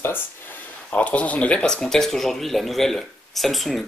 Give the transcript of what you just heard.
Passe. Alors 360 degrés parce qu'on teste aujourd'hui la nouvelle Samsung.